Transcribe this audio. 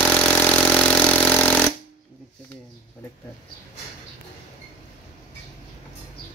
Ibig sabihin, baliktad.